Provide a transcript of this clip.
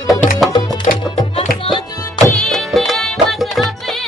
اسان جو دين ۽ مذهب.